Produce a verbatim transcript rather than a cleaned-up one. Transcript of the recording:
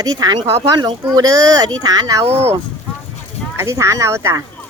อธิษฐานขอพรหลวงปู่เด้ออธิษฐานเอา อธิษฐานเอาจ้ะ